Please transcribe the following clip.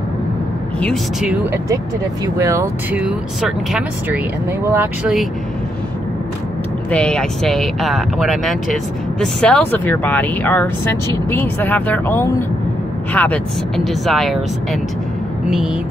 used to, addicted, if you will, to certain chemistry, and they will actually, what I meant is the cells of your body are sentient beings that have their own habits and desires and needs.